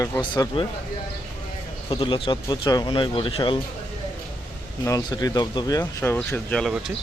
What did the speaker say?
পর ছাড়বে ফতুল্লা, চাঁদপুর, চরমনাই, বরিশাল, নলছিটি, দপদপিয়া, সর্বশেষ ঝালকাঠি।